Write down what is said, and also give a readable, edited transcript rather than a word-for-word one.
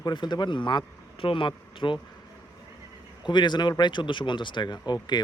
করে ফেলতে পারেন। মাত্র মাত্র খুবই রিজনেবল প্রাইস 1450 টাকা। ওকে।